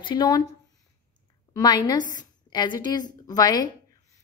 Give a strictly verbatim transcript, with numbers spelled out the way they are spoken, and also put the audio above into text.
Epsilon minus as it is y.